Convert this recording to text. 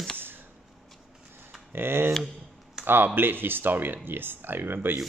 And Blade Historian. Yes, I remember you.